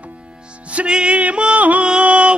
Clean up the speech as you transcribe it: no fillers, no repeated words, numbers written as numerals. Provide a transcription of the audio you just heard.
Shri.